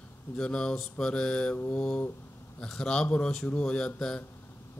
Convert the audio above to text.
जो ना उस पर वो ख़राब होना शुरू हो जाता है।